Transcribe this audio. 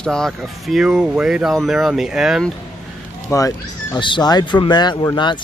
Stock a few way down there on the end, but aside from that, we're not